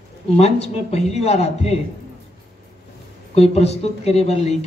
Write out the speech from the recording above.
मंच में पहली बार आथे कोई प्रस्तुत करे बर लइका।